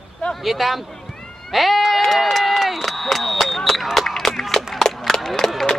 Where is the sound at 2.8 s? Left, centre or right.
Centre.